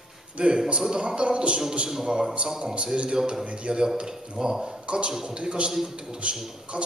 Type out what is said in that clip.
で、それと反対のことをしようとしてるのが、昨今の政治であったりメディアであったりっていうのは、価値を固定化していくってことをしようと。価値。